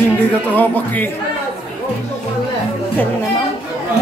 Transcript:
Hindi na to hopaki. Galing naman.